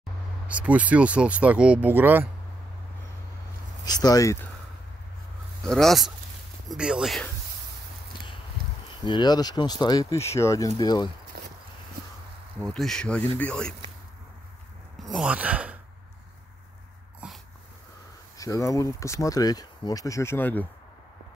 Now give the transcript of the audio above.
Спустился вот с такого бугра. Стоит. Раз, белый. И рядышком стоит еще один белый. Вот еще один белый. Вот. Сейчас надо будет посмотреть. Может, еще что найду.